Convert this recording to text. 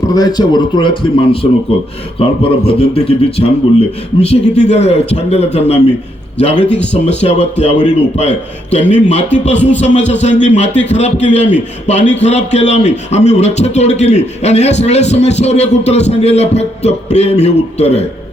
संप्रदायाच्या वर्तुळातली माणसं नको. काल परवा भदंते किती छान बोलले, विषय किती छान दिला त्यांना. आम्ही जागतिक समस्या व त्यावरील उपाय. त्यांनी मातीपासून समस्या सांगितली. माती खराब केली आम्ही, पाणी खराब केलं आम्ही, आम्ही वृक्षतोड केली आणि या सगळ्या समस्यावर एक उत्तर सांगितलं, फक्त प्रेम हे उत्तर आहे.